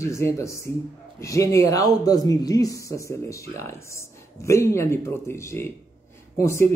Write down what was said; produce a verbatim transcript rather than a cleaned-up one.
Dizendo assim: General das milícias celestiais, venha me proteger com seu